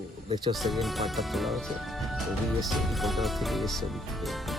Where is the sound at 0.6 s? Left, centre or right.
Centre.